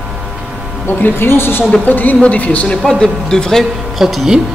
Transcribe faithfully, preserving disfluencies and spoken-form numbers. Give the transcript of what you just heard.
Donc les prions, ce sont des protéines modifiées, ce n'est pas de, de vraies protéines.